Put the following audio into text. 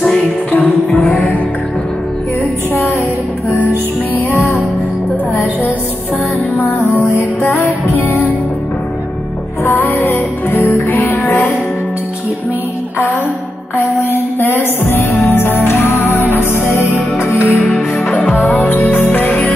Strength don't work. You try to push me out, but I just find my way back in. Violet, blue, green, red, to keep me out. I win. There's things I wanna say to you, but I'll just let you.